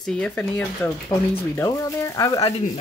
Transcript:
See if any of the ponies we know are on there. I didn't know.